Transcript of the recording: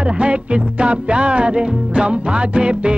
है किसका प्यार, गम भागे।